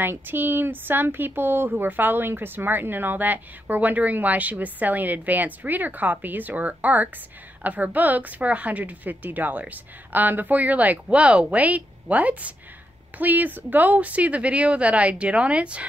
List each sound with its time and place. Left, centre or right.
0.0 s speech: right